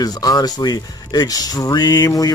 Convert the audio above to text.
Is honestly extremely